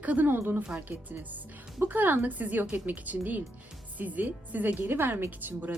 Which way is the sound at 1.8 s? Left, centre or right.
Right.